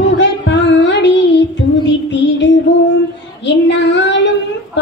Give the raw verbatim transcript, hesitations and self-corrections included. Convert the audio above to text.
புகழ் பாடி துதித்திடுவோம் என்னாலும்.